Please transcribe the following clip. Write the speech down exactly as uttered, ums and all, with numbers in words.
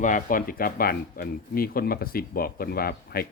ว่าก่อนสิกลับบ้านอันมีคนมากระซิบบอกเพิ่นว่าให้